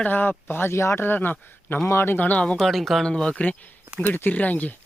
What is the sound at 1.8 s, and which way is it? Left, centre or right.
Speech, left.